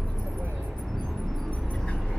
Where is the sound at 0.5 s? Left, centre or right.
Right.